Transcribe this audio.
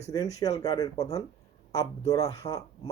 Presidential গার্ডের প্রধান আবদোরাহমান।